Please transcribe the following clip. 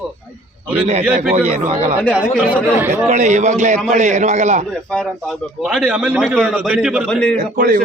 ಈಗಲೇ ಎತ್ತಕ್ಕೆ ಹೋಗಿ, ಏನೂ ಆಗಲ್ಲ. ಎತ್ಕೊಳ್ಳಿ, ಇವಾಗಲೇ ಎತ್ಕೊಳ್ಳಿ, ಏನೂ ಆಗಲ್ಲ. FIR ಅಂತ ಆಗ್ಬೇಕು. ಮಾಡಿ, ಆಮೇಲೆ ನಿಮಗೆ ಗಟ್ಟಿ ಬರುತ್ತೆ. ಬನ್ನಿ. ಎತ್ಕೊಳ್ಳಿ.